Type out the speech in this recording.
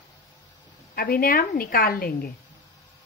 अब इन्हें हम निकाल लेंगे।